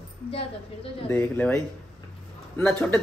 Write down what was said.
ज्यादा फिर तो ज्यादा। देख ले भाई ना छोटे।